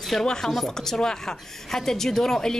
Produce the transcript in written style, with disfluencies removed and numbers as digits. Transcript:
في رواحها وما فقتش رواحها، حتى déodorant اللي.